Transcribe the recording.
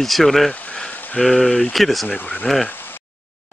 一応ね、池ですね、これね。